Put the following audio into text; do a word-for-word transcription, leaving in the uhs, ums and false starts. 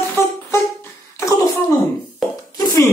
O que é que eu tô falando? Enfim.